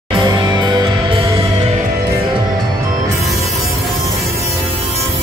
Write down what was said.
(no speech)